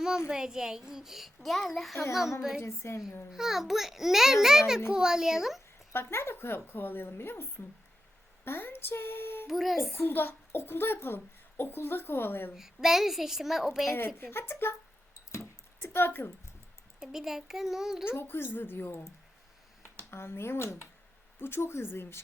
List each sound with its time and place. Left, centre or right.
0.3 s a child's voice: centre
2.6 s a woman's voice: left
3.3 s a child's voice: centre
5.9 s a child's voice: left
9.5 s a child's voice: centre
10.1 s a child's voice: left
12.5 s a child's voice: centre
14.2 s a child's voice: left
15.3 s a sound: left
17.0 s a child's voice: centre
18.1 s a child's voice: left
18.9 s a child's voice: left